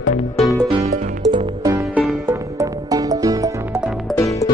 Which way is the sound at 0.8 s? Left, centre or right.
Right.